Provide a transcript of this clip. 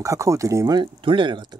카카오 드림을 둘레를 갖다가.